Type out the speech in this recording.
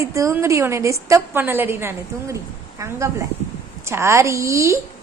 தூங்குடி, உன்னை டிஸ்டர்ப் பண்ணலடி நான். தூங்குடி தங்கப்ல. சாரி.